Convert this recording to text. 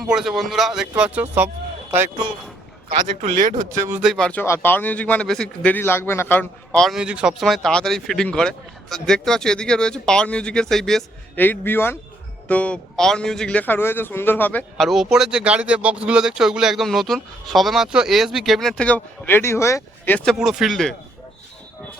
পড়েছে বন্ধুরা, দেখতে পাচ্ছ সব। তাই একটু কাজ একটু লেট হচ্ছে, বুঝতেই পারছো। আর পাওয়ার মিউজিক মানে বেশি দেরি লাগবে না, কারণ পাওয়ার মিউজিক সবসময় তাড়াতাড়ি ফিটিং করে। তো দেখতে পাচ্ছ এদিকে রয়েছে পাওয়ার মিউজিকের সেই বেস 8B1। তো পাওয়ার মিউজিক লেখা রয়েছে সুন্দরভাবে। আর ওপরের যে গাড়িতে বক্সগুলো দেখছো ওইগুলো একদম নতুন, সবেমাত্র এএসবি ক্যাবিনেট থেকে রেডি হয়ে এসছে পুরো ফিল্ডে।